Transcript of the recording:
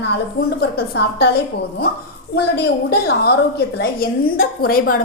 4 பூண்டு பற்கள் சாப்பிட்டாலே போதும், உங்களுடைய உடல் ஆரோக்கியத்தில் எந்த குறைபாடும்.